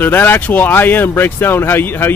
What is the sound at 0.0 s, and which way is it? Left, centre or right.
Speech, left.